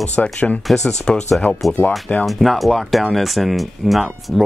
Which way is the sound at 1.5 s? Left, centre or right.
Left.